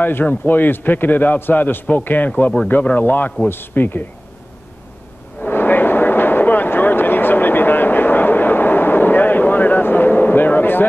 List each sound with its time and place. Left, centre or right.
0.0 s a man's voice: left
5.5 s vehicle: left